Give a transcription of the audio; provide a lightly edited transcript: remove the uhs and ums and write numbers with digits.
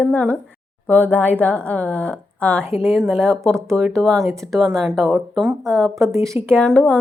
എന്നാണ്. അപ്പോൾ ഇതാ ആഹിൽ ഇന്നലെ പുറത്തു പോയിട്ട് വാങ്ങിച്ചിട്ട് വന്നതാണ് കേട്ടോ. ഒട്ടും പ്രതീക്ഷിക്കാണ്ട്.